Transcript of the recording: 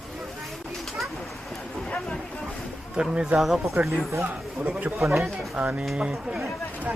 तर मी जागा पकडली इथं गपचूपपणे आणि.